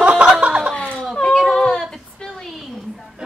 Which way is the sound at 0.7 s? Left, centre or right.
Left.